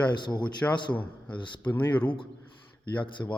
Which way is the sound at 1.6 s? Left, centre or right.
Centre.